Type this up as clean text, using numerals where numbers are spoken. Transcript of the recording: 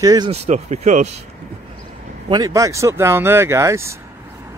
Keys and stuff, because when it backs up down there, guys,